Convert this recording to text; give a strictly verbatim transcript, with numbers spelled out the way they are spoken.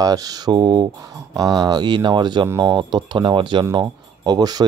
সু ই নেওয়ার জন্য, তথ্য নেওয়ার জন্য অবশ্যই।